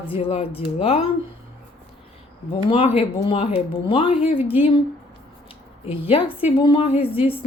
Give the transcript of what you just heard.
Діла, діла. Бумаги, бумаги, бумаги в дім. І як ці бумаги здесь?